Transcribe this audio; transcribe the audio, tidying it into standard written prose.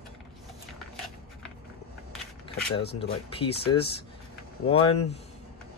Cut those into like pieces. One.